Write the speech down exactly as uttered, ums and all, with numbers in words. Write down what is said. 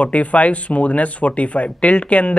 पैंतालीस, स्मूथनेस पैंतालीस। टिल्ट के अंदर।